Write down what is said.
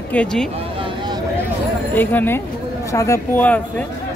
KG. এখানে সাদা পোয়া আছে।